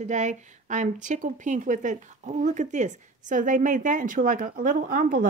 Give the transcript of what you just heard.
Today. I'm tickled pink with it. Oh, look at this. So they made that into like a little envelope.